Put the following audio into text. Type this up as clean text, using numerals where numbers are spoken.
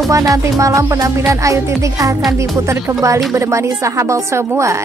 Lupa nanti malam penampilan Ayu Ting Ting akan diputar kembali menemani sahabat semua.